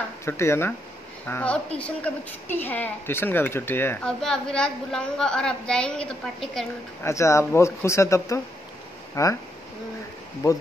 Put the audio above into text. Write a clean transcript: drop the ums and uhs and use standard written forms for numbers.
छुट्टी है ना? हाँ। और ट्यूशन का भी छुट्टी है। ट्यूशन का भी छुट्टी है। और मैं अभी रात बुलाऊंगा और आप जाएंगे तो पार्टी करेंगे। अच्छा, आप बहुत खुश हैं तब तो। हाँ, बहुत।